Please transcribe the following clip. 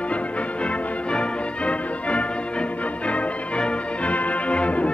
(no speech)